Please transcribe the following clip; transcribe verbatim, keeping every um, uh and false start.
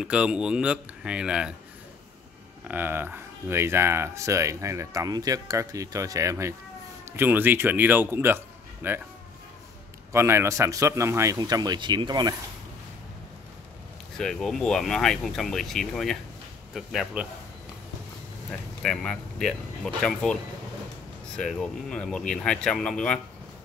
Cơm uống nước hay là à, người già sưởi hay là tắm chiếc các thứ cho trẻ em, hay nói chung là di chuyển đi đâu cũng được. Đấy. Con này nó sản xuất năm hai không một chín các bác này. Sưởi gốm bùa nó hai không một chín các bác nhé. Cực đẹp luôn. Đây, tem mác điện một trăm vôn, sưởi gốm là một nghìn hai trăm năm mươi oát.